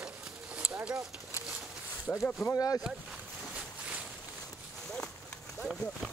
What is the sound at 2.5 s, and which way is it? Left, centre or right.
Speech, left.